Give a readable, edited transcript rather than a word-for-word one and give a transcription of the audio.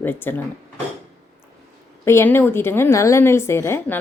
வச்சேன் நான். இப்போ எண்ணெய் ஊற்றிட்டுங்க. நல்லெண்ணெயில் செய்கிறேன்.